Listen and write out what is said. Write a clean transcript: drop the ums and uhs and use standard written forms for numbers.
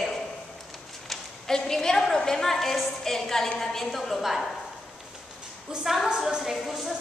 El primer problema es el calentamiento global. Usamos los recursos.